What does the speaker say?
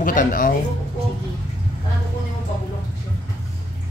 Tanaw. Sige. Kanang kukunin mo pabulok siya.